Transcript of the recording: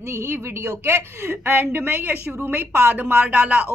ही video के and में या शुरू में ही पाद मार डाला।